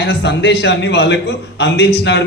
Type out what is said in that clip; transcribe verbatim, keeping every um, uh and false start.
ఆయన సందేశాన్ని వాళ్ళకు అందించినాడు.